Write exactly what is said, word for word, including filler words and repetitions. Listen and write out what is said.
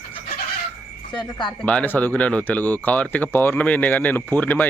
So Karthika బాగానే చదువుకున్నాను తెలుగు. కార్తీక పౌర్ణమి కానీ నేను పూర్ణిమ.